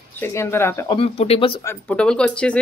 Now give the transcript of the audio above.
चलिए अंदर आते हैं। और मैं पोर्टेबल को अच्छे से।